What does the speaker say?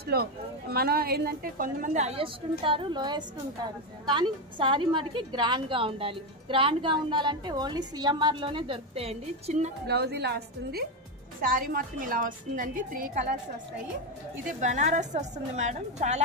లో మనం ఏంటంటే కొంతమంది హైయెస్ట్ ఉంటారు, లోయెస్ట్ ఉంటారు, కానీ శారీ మటుకి గ్రాండ్గా ఉండాలి. గ్రాండ్గా ఉండాలంటే ఓన్లీ సిఎంఆర్లోనే దొరుకుతాయండి. చిన్న బ్లౌజ్ ఇలా వస్తుంది, శారీ మొత్తం ఇలా వస్తుందండి. 3 కలర్స్ వస్తాయి. ఇది బనారస్ వస్తుంది మేడం. చాలా.